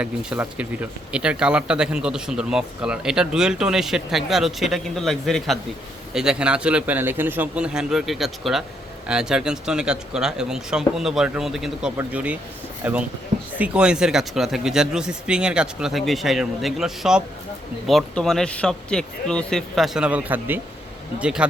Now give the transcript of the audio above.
থাকবে ইনশাল্লাহ আজকের ভিডিও। এটার কালারটা দেখেন কত সুন্দর, মফ কালার। এটা ডুয়েল টোনের শেড থাকবে। আর হচ্ছে এটা কিন্তু লাক্সারি খাদ্য। এই দেখেন আঁচলের প্যানেল, এখানে সম্পূর্ণ হ্যান্ডওয়ার্কের কাজ করা, ঝাড়খান্ড স্টোনের কাজ করা এবং সম্পূর্ণ বডিটার মধ্যে কিন্তু কপার জড়ি এবং সিকোয়েন্সের কাজ করা থাকবে, জারদৌসি স্প্রিংয়ের কাজ করা থাকবে এই শাড়ির মধ্যে। এগুলো সব বর্তমানের সবচেয়ে এক্সক্লুসিভ ফ্যাশনেবল খাদ্য, যে খাদ্য।